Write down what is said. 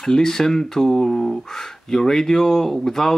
listen to your radio without